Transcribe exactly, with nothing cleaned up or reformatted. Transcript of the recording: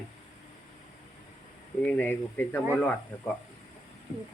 เป็นจั่งใดก็เป็นตาบ่รอดแล้วก็